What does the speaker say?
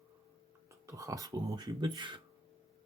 To hasło musi być.